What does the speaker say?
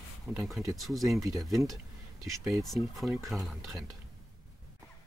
Und dann könnt ihr zusehen, wie der Wind die Spelzen von den Körnern trennt.